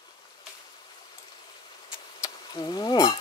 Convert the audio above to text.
โอ้